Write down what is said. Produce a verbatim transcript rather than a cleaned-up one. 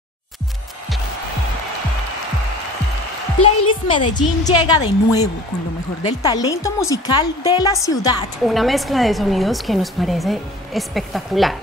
Playlist Medellín llega de nuevo con lo mejor del talento musical de la ciudad. Una mezcla de sonidos que nos parece espectacular.